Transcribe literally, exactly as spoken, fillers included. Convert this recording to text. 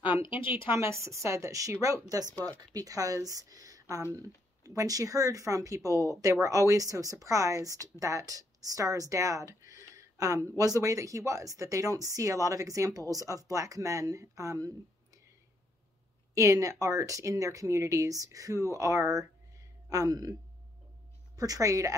Um, Angie Thomas said that she wrote this book because um, when she heard from people, they were always so surprised that Star's dad um, was the way that he was, that they don't see a lot of examples of Black men um, in art, in their communities, who are um, portrayed.